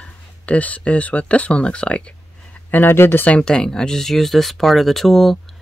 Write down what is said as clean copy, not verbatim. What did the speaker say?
This is what this one looks like. And I did the same thing. I just used this part of the tool.